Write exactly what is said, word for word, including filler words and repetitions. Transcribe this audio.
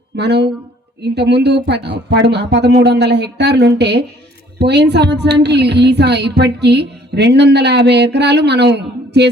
మనం ఇంతకుముందు ప పడు పదమూడు వందల హెక్టార్లు ఉంటే పోయిన సంవత్సరానికి ఈ స- ఇప్పటికి రెండు వందల యాభై ఎకరాలు మనం.